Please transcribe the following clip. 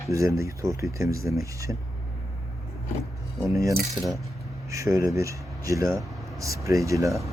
Üzerindeki tortuyu temizlemek için. Onun yanı sıra şöyle bir cila, sprey cila.